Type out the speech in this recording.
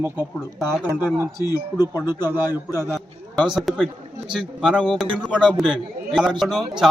ఒకప్పుడు తాత నుంచి ఎప్పుడు పండుతుందా ఎప్పుడు వ్యవసాయం పెట్టి మనం కూడా ఉండేవి. అలా.